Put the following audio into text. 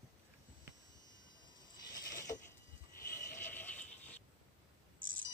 (no speech)